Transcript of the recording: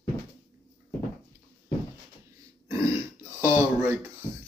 All right, guys.